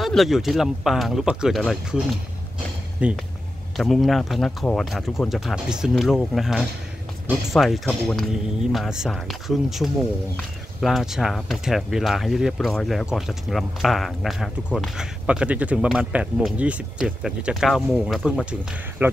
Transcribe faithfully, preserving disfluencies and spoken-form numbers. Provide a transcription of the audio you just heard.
เราอยู่ที่ลำปางรู้ปะเกิดอะไรขึ้น นี่ จะมุ่งหน้าพระนครฮะทุกคนจะผ่านพิษณุโลกนะฮะ รถไฟขบวนนี้มาสายครึ่งชั่วโมง ล่าช้าไปแถมเวลาให้เรียบร้อยแล้วก่อนจะถึงลำปางนะฮะทุกคนปกติจะถึงประมาณแปดโมงยี่สิบเจ็ดแต่นี้จะเก้าโมงแล้วเพิ่งมาถึงเรา